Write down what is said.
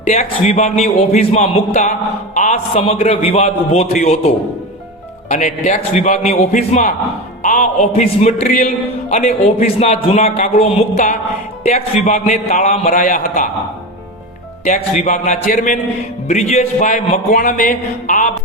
Tax વિભાગની ઓફિસમાં મૂકતા આ સમગ્ર વિવાદ ઊભો થયો હતો અને ટેક્સ વિભાગની ઓફિસમાં આ ઓફિસ મટીરિયલ અને ઓફિસના જૂના કાગળો મૂકતા ટેક્સ વિભાગને તાળા મરાયા હતા. ટેક્સ વિભાગના ચેરમેન બ્રિજેશભાઈ મકવાણાને આ